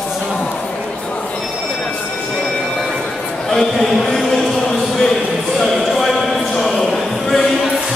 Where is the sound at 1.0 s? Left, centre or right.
Left.